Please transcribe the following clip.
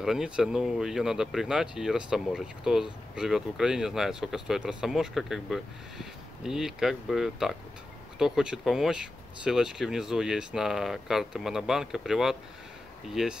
Границе, ну, ее надо пригнать и растаможить. Кто живет в Украине, знает, сколько стоит растаможка, как бы. И как бы так вот. Кто хочет помочь, ссылочки внизу есть на карты Монобанка, Приват. Есть.